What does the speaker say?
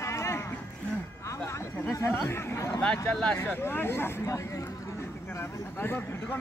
Last चल, last चल।